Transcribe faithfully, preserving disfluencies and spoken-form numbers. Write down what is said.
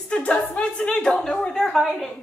The dust mites and I don't know where they're hiding.